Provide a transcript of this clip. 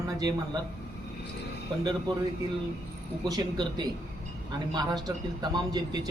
जय मल्हार. पंढरपूर येथील उपोषण करते आणि महाराष्ट्रातील तमाम जनतेचे.